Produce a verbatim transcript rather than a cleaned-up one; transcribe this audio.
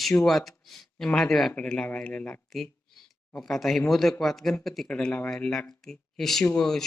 शिववात महादेवाकडे लावायला लागते. हो का, आता हे मोदकवात गणपतीकडे लावायला लागते. हे शिव.